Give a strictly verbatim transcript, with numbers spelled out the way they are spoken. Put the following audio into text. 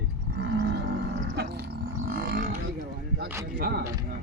હા.